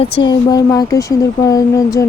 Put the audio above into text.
এবার মাকে সিঁদুর পরানোর জন্য।